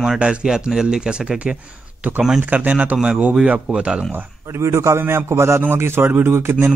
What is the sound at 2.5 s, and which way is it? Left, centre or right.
Speech, right.